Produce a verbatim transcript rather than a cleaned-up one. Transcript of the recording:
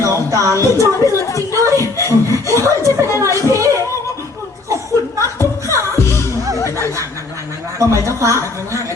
น้องกัน พี่จอยพี่สุนจริงด้วยว่าจะเป็นอะไรพี่ ขอบคุณมากเจ้าค่ะ ไปนั่งล่างนั่งล่างนั่งล่าง ทำไมเจ้าคะ นั่งข้างล่าง.